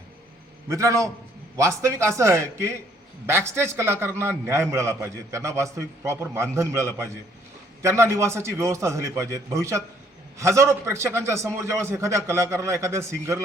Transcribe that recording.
मित्रांनो, वास्तविक असं आहे की बॅकस्टेज कलाकारांना न्याय मिळाला पाहिजे, त्यांना वास्तविक प्रॉपर मानधन मिळालं पाहिजे, त्यांना निवासाची व्यवस्था झाली पाहिजे. भविष्यात हजारो प्रेक्षकांच्या समोर ज्यावेळेस एखाद्या कलाकाराला, एखाद्या सिंगरला.